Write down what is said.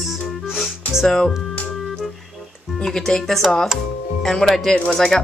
So you could take this off, and what I did was I got